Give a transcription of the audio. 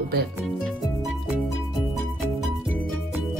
Bit.